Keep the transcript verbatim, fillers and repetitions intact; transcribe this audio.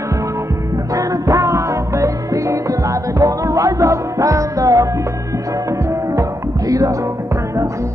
Anytime they see the light, they're gonna rise up, stand up. Get up, stand up.